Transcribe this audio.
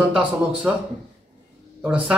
जनता समक्ष एउटा।